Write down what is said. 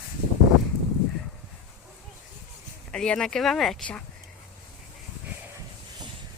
Ale ja nagrywam Reksia.